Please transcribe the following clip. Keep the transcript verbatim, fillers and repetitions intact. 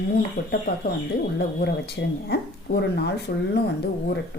மூணு கொட்டைப்பாக்கை வந்து உள்ளே ஊற வச்சுருங்க. ஒரு நாள் ஃபுல்லும் வந்து ஊறட்டும்.